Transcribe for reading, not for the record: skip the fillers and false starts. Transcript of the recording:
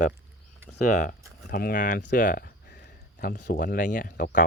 แบบ เสื้อทำงานเสื้อ ทำสวนอะไรเงี้ยเก่าๆ